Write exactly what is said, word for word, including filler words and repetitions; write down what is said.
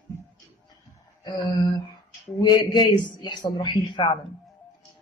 آه، وجايز يحصل رحيل فعلا.